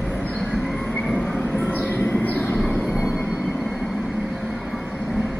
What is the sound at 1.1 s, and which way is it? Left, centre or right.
Train, left.